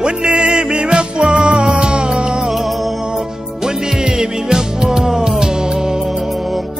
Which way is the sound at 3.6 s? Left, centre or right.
Right.